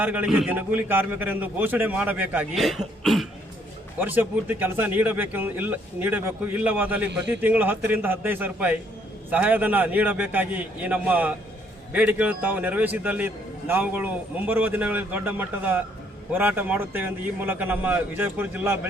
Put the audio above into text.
ಗಳಿಗೆ ದಿನಗೂಲಿ ಕಾರ್ಮಿಕರೆಂದು ಘೋಷಣೆ ಮಾಡಬೇಕಾಗಿ, ವರ್ಷ ಪೂರ್ತಿ ಕೆಲಸ ನೀಡಬೇಕು, ಇಲ್ಲವಾದಲ್ಲಿ ಪ್ರತಿ ತಿಂಗಳು 10ರಿಂದ 15 ಸಾವಿರ ರೂಪಾಯಿ ಸಹಾಯಧನ ನೀಡಬೇಕಾಗಿ ಈ ನಮ್ಮ ಬೇಡಿಕೆಗಳು ತಾವು ನೆರವೇರಿಸಿದಲ್ಲಿ ನಾವುಗಳು ಮುಂಬರುವ ದಿನಗಳಲ್ಲಿ ದೊಡ್ಡ ಮಟ್ಟದ ಹೋರಾಟ ಮಾಡುತ್ತೇವೆ ಎಂದು ಈ ಮೂಲಕ ನಮ್ಮ ವಿಜಯಪುರ ಜಿಲ್ಲಾ.